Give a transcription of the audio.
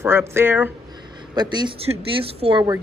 For up there, but these four were